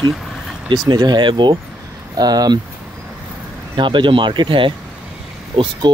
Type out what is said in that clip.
जिसमें जो है वो यहाँ पे जो मार्केट है उसको।